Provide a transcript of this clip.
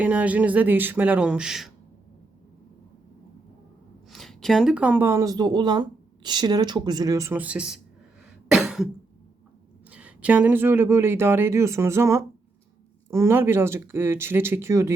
Enerjinizde değişmeler olmuş. Kendi kan bağınızda olan kişilere çok üzülüyorsunuz siz. Kendinizi öyle böyle idare ediyorsunuz ama onlar birazcık çile çekiyor diye.